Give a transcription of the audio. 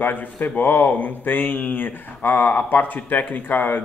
De futebol, não tem a parte técnica.